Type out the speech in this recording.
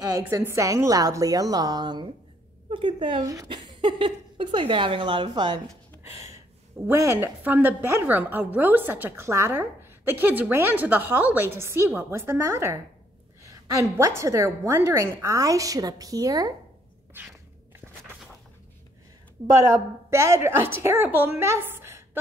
Eggs and sang loudly along. Look at them. Looks like they're having a lot of fun. When from the bedroom arose such a clatter, the kids ran to the hallway to see what was the matter. And what to their wondering eyes should appear but a bed, a terrible mess.